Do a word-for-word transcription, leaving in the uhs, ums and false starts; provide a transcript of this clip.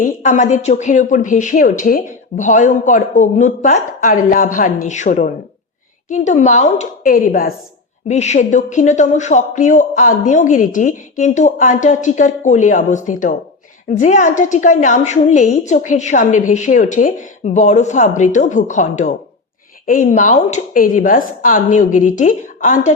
আমাদের চোখের ওপর ভেসে ওঠে ভয়ঙ্কর অগ্নুৎপাত আর লাভার নিঃসরণ। কিন্তু মাউন্ট এরেবাস, বিশ্বের দক্ষিণতম সক্রিয় আগ্নেয়গিরিটি কিন্তু আন্টার্কটিকার কোলে অবস্থিত। যে আন্টার্কটিকার নাম শুনলেই চোখের সামনে ভেসে ওঠে বরফাবৃত ভূখণ্ড। এই মাউন্ট এরেবাস আগ্নেয়গিরিটি।